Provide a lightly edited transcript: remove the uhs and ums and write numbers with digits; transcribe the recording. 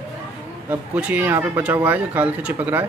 अब कुछ ये यहाँ पे बचा हुआ है जो खाल से चिपक रहा है।